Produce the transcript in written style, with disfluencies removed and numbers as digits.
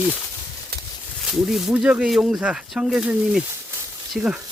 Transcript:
우리 무적의 용사 청계수님이 지금.